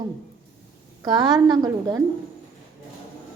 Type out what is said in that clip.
காரணங்களுடன்.